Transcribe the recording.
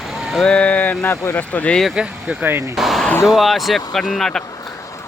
હવે ના કોઈ રસ્તો જઈએ કે કંઈ નહીં. જો આ છે કર્ણાટક.